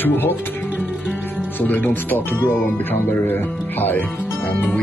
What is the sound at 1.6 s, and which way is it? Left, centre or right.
Speech, left.